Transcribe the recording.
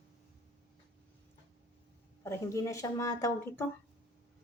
Para hindi na siya matawag dito.